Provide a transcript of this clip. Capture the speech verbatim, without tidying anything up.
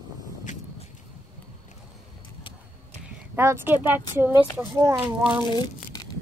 Now let's get back to Mister Horn Wormy.